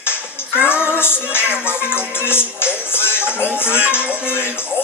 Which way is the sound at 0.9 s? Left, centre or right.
Left.